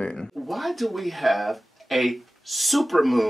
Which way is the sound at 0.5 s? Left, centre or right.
Centre.